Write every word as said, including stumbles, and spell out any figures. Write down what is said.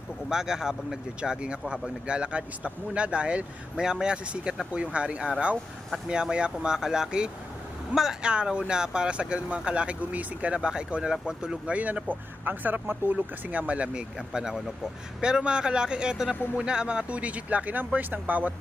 Pong umaga habang nagja-jogging ako, habang naglalakad, stop muna dahil maya-maya sisikat na po yung haring araw at maya-maya po mga kalaki, mag-araw na para sa ganun mga kalaki, gumising ka na, baka ikaw na lang po ang tulog ngayon. Ano po, ang sarap matulog kasi nga malamig ang panahon, no po. Pero mga kalaki, eto na po muna ang mga two-digit lucky numbers ng bawat